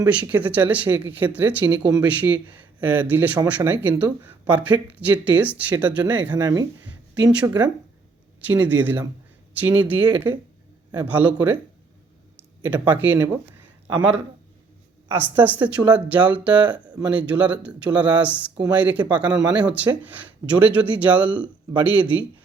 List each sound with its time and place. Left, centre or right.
0.0 s speech: centre
6.3 s speech: centre
7.3 s speech: centre
12.6 s speech: centre
15.0 s speech: centre
19.3 s speech: centre
19.5 s speech: centre